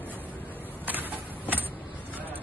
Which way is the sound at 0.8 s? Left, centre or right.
Right.